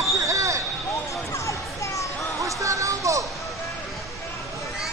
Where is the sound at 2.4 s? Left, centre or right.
Right.